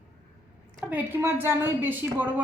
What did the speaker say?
ভেটকি মাছ জানোই বেশি বড়।